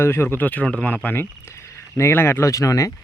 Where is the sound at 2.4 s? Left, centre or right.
Left.